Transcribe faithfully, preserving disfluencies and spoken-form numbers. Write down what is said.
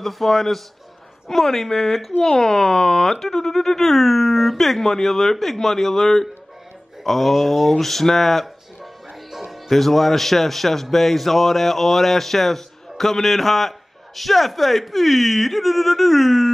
The finest money man, Quan. Big money alert, big money alert. Oh, snap. There's a lot of chefs, Chef's Base, all that, all that chefs coming in hot. Chef A P.